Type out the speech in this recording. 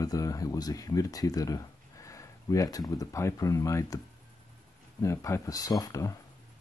Whether it was the humidity that reacted with the paper and made the paper softer.